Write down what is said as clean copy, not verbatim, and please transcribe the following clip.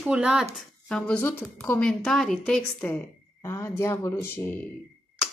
Manipulat. Am văzut comentarii, texte, da? Diavolul și...